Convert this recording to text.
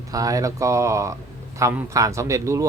ท้ายแล้วก็ ทำผ่านสำเร็จลุล่วง